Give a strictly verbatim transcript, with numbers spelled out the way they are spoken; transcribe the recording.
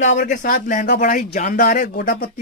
Flower के साथ लहंगा बड़ा ही जानदार है, गोटा पत्ती।